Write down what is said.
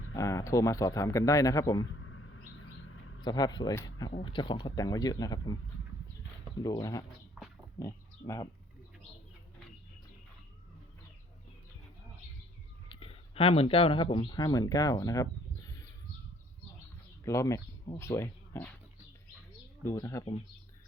โทรมาสอบถามกันได้นะครับผม สภาพสวยนะโอ้เจ้าของเขาแต่งไว้เยอะนะครับผม ดูนะฮะ นี่นะครับ59,000นะครับผม59,000นะครับ ล้อแม็กโอ้สวยฮะ ดูนะครับผม